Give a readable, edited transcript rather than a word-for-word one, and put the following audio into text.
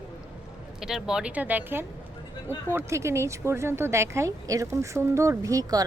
এটার বডিটা দেখেন, উপর থেকে নিচ পর্যন্ত দেখাই, এরকম সুন্দর ভি করা।